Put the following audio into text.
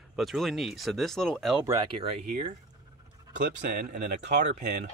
But it's really neat. So this little L bracket right here clips in, and then a cotter pin